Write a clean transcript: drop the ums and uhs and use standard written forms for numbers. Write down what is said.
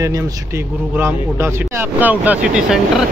Millennium city Gurugram Huda city, आपका Hooda city centre.